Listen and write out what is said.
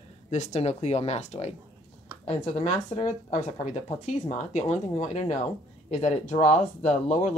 The sternocleidomastoid. And so the masseter, or sorry, probably the platysma, the only thing we want you to know is that it draws the lower